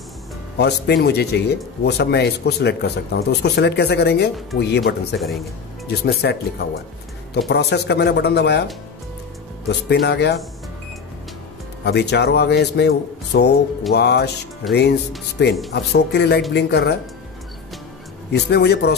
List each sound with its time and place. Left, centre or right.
0.6 s speech: left
9.7 s speech: left
11.8 s speech: left
18.3 s speech: left